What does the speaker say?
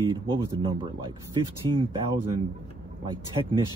What was the number? Like 15,000 like technicians.